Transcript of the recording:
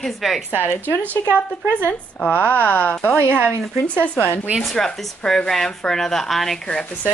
Is very excited. Do you want to check out the presents? Oh, you're having the princess one. We interrupt this program for another Annika episode.